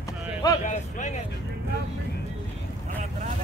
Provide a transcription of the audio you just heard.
Gotta swing it.